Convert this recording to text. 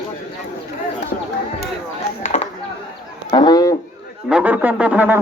আমি নগরকান্দা থানার।